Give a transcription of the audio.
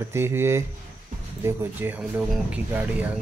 हुए देखो जी हम लोगों की गाड़ी।